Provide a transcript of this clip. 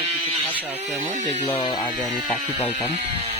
কিছু খাঁচা আছে আমার, যেগুলো আগে আমি পাখি পালতাম।